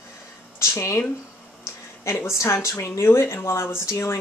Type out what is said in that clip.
chain, and it was time to renew it. And while I was dealing